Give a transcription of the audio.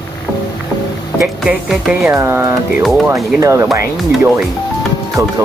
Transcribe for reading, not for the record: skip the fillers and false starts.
Kiểu những cái nơi mà bán yo-yo thì thường thường.